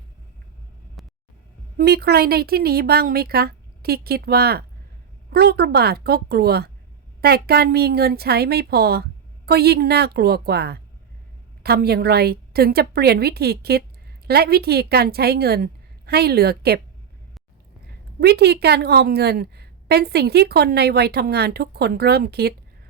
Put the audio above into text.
มีใครในที่นี้บ้างไหมคะ ที่คิดว่า โรคระบาดก็กลัว แต่การมีเงินใช้ไม่พอ ก็ยิ่งน่ากลัวกว่า ทำอย่างไรถึงจะเปลี่ยนวิธีคิดและวิธีการใช้เงินให้เหลือเก็บ วิธีการออมเงินเป็นสิ่งที่คนในวัยทำงานทุกคนเริ่มคิด